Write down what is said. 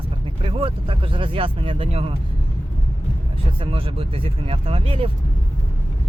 Транспортних пригод, а також роз'яснення до нього, що це може бути зіткнення автомобілів.